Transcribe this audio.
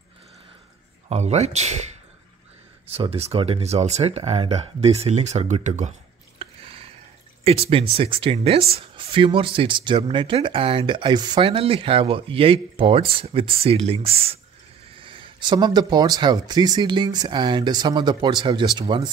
Alright, so this garden is all set and these seedlings are good to go. It's been 16 days, few more seeds germinated, and I finally have 8 pots with seedlings. Some of the pots have 3 seedlings and some of the pots have just 1